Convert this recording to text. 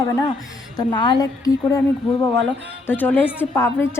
হবে না, তো না হলে কী করে আমি ঘুরবো বলো? তো চলে এসেছি পাপড়ি।